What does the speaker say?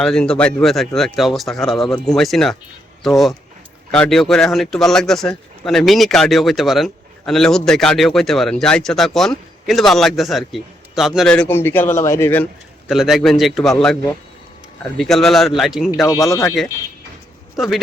সারাদিন তো বাইরে বয়ে থাকতে থাকতে অবস্থা খারাপ, আবার ঘুমাইছি না, তো কার্ডিও করে এখন একটু ভালো লাগতেছে। মানে মিনি কার্ডিও কইতে পারেন, আর নাহলে হুদ্দাই কার্ডিও কইতে পারেন, যা ইচ্ছা তা কন, কিন্তু ভালো লাগতেছে আর কি। তো আপনারা এরকম বিকালবেলা বাইরে হইবেন, তাহলে দেখবেন যে একটু ভালো লাগবো। আর বিকালবেলার লাইটিংটাও ভালো থাকে। তো।